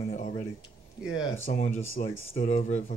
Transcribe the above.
It already. Yeah. If someone just like stood over it,